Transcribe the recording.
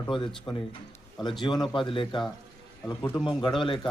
Auto తెచ్చుకొని వాళ్ళ జీవనోపాధి లేక, వాళ్ళ కుటుంబం గడవలేక.